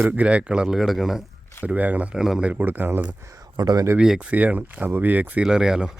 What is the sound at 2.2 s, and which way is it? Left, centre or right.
Speech, centre.